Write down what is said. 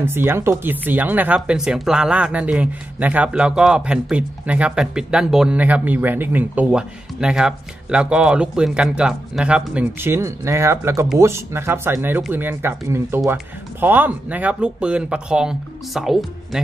เสียงตัวกรีดเสียงนะครับเป็นเสียงปลาลากนั่นเองนะครับแล้วก็แผ่นปิดนะครับแผ่นปิดด้านบนนะครับมีแหวนอีก1ตัวนะครับแล้วก็ลูกปืนกันกลับนะครับ1ชิ้นนะครับแล้วก็บูชนะครับใส่ในลูกปืนกันกลับอีก1ตัวพร้อมนะครับลูกปืนประคองเสานะ